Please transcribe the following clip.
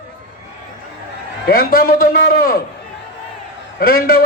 ఎంత అమ్ముతున్నారు? 2.